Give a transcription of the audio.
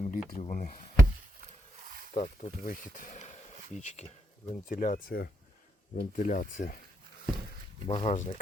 Літрів вони. Так, тут вихід пічки, вентиляція, вентиляція. Багажник.